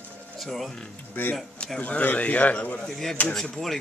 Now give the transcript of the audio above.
It's all right. Bad, No, There you go. If you had good supporting.